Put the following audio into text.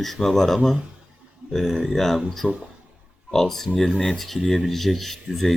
Düşme var ama yani bu çok al sinyalini etkileyebilecek düzeyde.